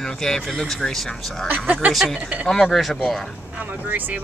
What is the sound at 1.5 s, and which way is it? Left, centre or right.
Speech, right.